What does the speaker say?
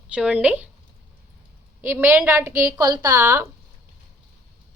చూడండి, ఈ మెయిన్ డాట్కి కొలత.